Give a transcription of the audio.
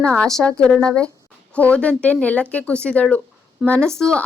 ಆಶಾಕಿರಣವೇ ಹೋದಂತೆ ನೆಲಕ್ಕೆ ಕುಸಿದಳು. ಮನಸ್ಸು.